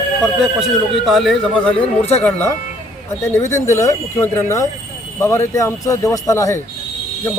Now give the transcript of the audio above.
प्रत्येक पक्षाचे लोक इथं आले, जमा झाले, मोर्चा काढला आणि ते निवेदन दिलं मुख्यमंत्र्यांना, बाबा रे, ते आमचं देवस्थान आहे जे.